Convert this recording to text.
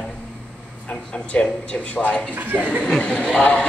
I'm Tim Schley.